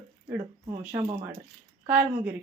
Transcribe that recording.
ಇಡು. ಹ್ಞೂ, ಶಂಭು ಮಾಡ್ರಿ, ಕಾಲು ಮುಗಿರಿ.